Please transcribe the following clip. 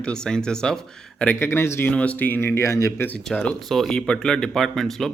Sciences of recognized university in India అని చెప్పేసి ఇచ్చారు. సో ఈ పర్టికులర్ డిపార్ట్మెంట్స్లో.